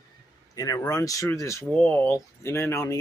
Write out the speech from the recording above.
And it runs through this wall, and then on the